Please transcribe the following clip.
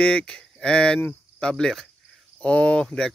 And Tabligh, or the